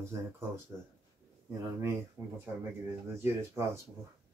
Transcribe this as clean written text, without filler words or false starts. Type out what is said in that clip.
I'm saying? Close to, you know what I mean? We're gonna try to make it as legit as possible.